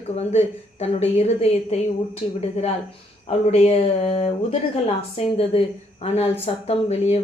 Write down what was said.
வந்து தன்னுடைய இருதயத்தை ஊற்றி விடுகிறாள். அவளுடைய உதடுகள் அசைந்தது, ஆனால் சத்தம் வெளியே.